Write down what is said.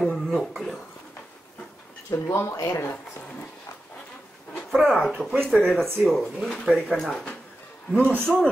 Un nucleo. Cioè l'uomo è relazione. Fra l'altro queste relazioni, per i canali, non sono